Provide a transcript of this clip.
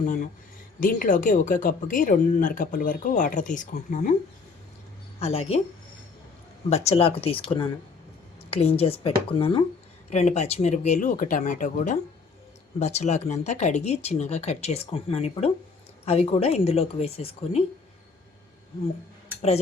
దీంట్లోకి ఒక కప్పుకి 2.5 కప్పుల వరకు వాటర్ తీసుకుంటున్నాను. అలాగే బచ్చలాకు తీసుకున్నాను, క్లీన్ చేసి పెట్టుకున్నాను. 2 పచ్చిమిరపకాయలు, ఒక టమాటో కూడా బచ్చలాకునంతా కడిగి చిన్నగా కట్ చేసుకుంటున్నాను. ఇప్పుడు అవి కూడా ఇందులోకి వేసేసుకొని.